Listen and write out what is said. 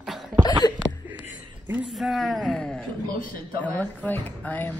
Is that? Lotion, I look like I'm.